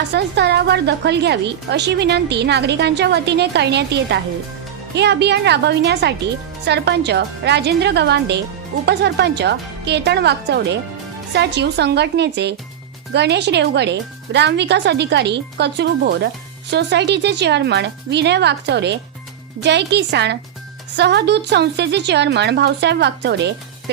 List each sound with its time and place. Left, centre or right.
0.1 s a woman's voice: right